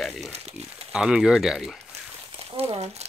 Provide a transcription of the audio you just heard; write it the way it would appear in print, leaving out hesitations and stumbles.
Daddy. I'm your daddy. Hold on.